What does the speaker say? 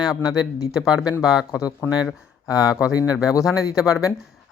আপনাদের দিতে পারবেন বা কতক্ষণের কতদিনের ব্যবধানে দিতে পারবেন।